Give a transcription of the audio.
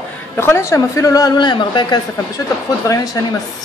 יכול להיות שהם אפילו לא עלו להם הרבה כסף, הם פשוט לקחו דברים ישנים.